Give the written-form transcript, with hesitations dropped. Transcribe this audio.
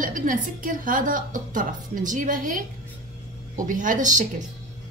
هلا بدنا نسكر هذا الطرف، بنجيبها هيك وبهذا الشكل.